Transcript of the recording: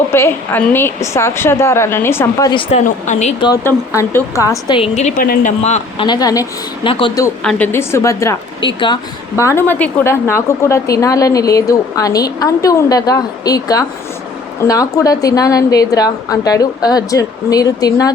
లోపే అన్ని సాక్ష్యాధారాలని సంపాదిస్తాను అని గౌతమ్ అంటూ కాస్త ఎంగిలి పడండమ్మా అనగానే నాకొద్దు అంటుంది సుభద్ర. ఇక భానుమతి కూడా నాకు కూడా తినాలని లేదు అని అంటూ ఉండగా ఇక నాకు కూడా తినాలని లేదురా అంటాడు అర్జున్. మీరు తిన్నా.